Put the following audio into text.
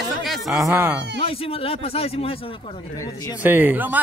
Ajá. No, hicimos, la vez pasada hicimos eso, me acuerdo, que estuvimos diciendo. Sí.